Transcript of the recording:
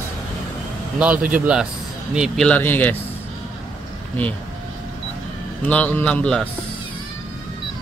017. Nih pilarnya guys. Nih. 016.